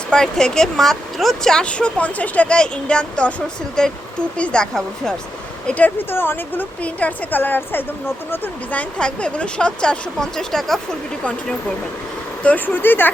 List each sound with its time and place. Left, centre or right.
0.1 s speech: centre
5.6 s a woman's voice: centre
12.4 s a woman's voice: centre